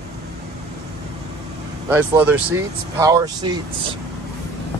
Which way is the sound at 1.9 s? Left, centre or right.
Centre.